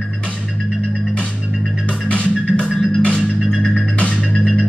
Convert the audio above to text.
(no speech)